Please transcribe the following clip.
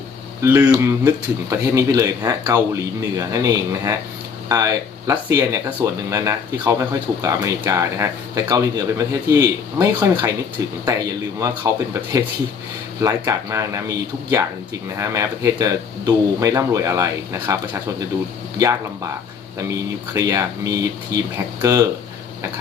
ลืมนึกถึงประเทศนี้ไปเลยนะฮะเกาหลีเหนือนั่นเองนะฮะ รัสเซียเนี่ยก็ส่วนหนึ่งแล้วนะที่เขาไม่ค่อยถูกกับอเมริกานะฮะแต่เกาหลีเหนือเป็นประเทศที่ไม่ค่อยมีใครนึกถึง แต่อย่าลืมว่าเขาเป็นประเทศที่ ร้ายกาจมากนะมีทุกอย่างจริงๆนะฮะแม้ประเทศจะดูไม่ร่ำรวยอะไรนะครับประชาชนจะดูยากลำบาก แต่มีนิวเคลียร์มีทีมแฮกเกอร์นะค